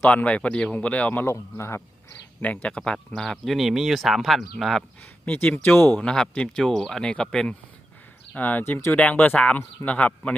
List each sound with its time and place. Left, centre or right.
0.1 s speech: left
1.1 s speech: left
2.4 s speech: left; by 4.4 s centre
5.2 s speech: left
8.4 s speech: left